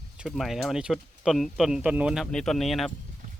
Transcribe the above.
ชุดใหม่นะครับอันนี้ชุดต้นนู้นครับอันนี้ต้นนี้นะครับ